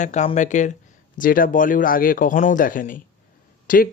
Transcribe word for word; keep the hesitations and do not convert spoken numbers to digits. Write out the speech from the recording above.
কামব্যাকের, যেটা বলিউড আগে কখনও দেখেনি। ঠিক।